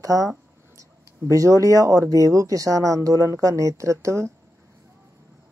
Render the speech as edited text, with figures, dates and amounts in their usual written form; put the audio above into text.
था। बिजोलिया और बेगू किसान आंदोलन का नेतृत्व।